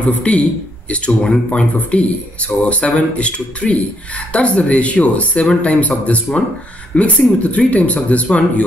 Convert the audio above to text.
50 is to 1.50. So 7 is to 3. That's the ratio. 7 times of this one mixing with the 3 times of this one, you